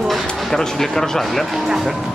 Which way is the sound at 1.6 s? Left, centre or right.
Centre.